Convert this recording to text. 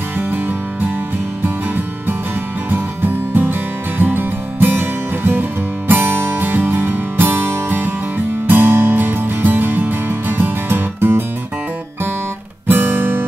(no speech)